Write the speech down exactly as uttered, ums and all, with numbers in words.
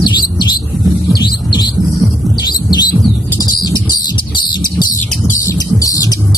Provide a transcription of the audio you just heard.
(no speech)